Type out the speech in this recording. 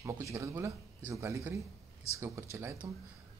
मैं कुछ गलत बोला? किसी को गाली करी? किसी के ऊपर चिल्लाए तुम?